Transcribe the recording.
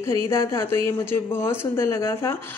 ख़रीदा था, तो ये मुझे बहुत सुंदर लगा था।